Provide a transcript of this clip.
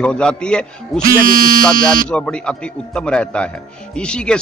हो जाती है, उसमें भी इसका जेल जो बड़ी अति उत्तम रहता है। इसी के।